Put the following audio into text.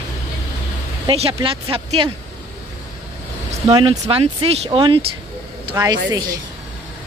Welcher Platz habt ihr? 29 und 30.